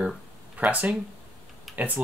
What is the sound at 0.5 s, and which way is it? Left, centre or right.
Speech, right.